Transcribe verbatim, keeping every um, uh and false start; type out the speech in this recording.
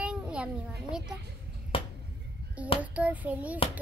Y a mi mamita. Y yo estoy feliz.